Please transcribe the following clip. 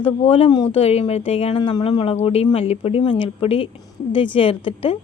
അതുപോലെ മൂത്ത് കഴിയുമ്പോഴത്തേക്കാണ് നമ്മൾ മുളക് പൊടിയും മല്ലിപ്പൊടിയും മഞ്ഞൾപ്പൊടി ഇത് ചേർത്തിട്ട്.